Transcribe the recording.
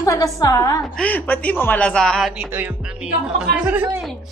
Malasahan. Ba't di mo malasahan? Ito yung Hindi ako kanina. makain ito eh.